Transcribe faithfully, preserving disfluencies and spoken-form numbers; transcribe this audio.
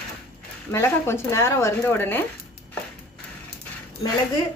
மிளகாய் கொஞ்சம் நேரம் வந்த உடனே மிளகு.